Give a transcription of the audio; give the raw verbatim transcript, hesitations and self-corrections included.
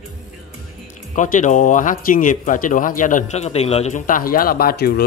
Có chế độ hát chuyên nghiệp và chế độ hát gia đình, rất là tiện lợi cho chúng ta, giá là ba triệu rưỡi.